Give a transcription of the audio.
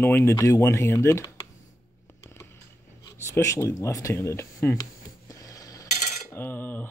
Annoying to do one-handed, especially left-handed.